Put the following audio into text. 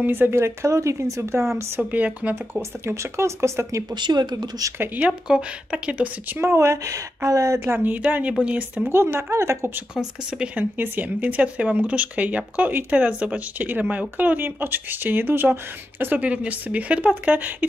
Mi za wiele kalorii, więc wybrałam sobie jako na taką ostatnią przekąskę, ostatni posiłek, gruszkę i jabłko, takie dosyć małe, ale dla mnie idealnie, bo nie jestem głodna, ale taką przekąskę sobie chętnie zjem. Więc ja tutaj mam gruszkę i jabłko i teraz zobaczcie, ile mają kalorii. Oczywiście niedużo. Zrobię również sobie herbatkę i